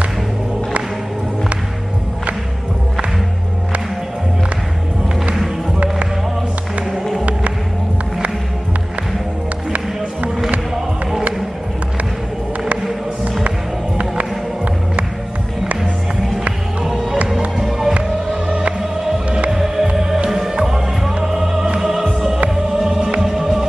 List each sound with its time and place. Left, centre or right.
13.9 s music: right
17.6 s music: centre
18.5 s music: right
18.8 s music: centre
23.2 s music: centre